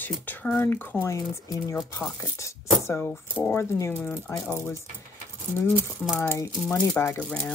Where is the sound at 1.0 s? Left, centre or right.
Left.